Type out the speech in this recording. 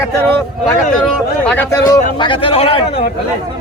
13, পাকা 13, পাকা 13, পাকা 13 হলান।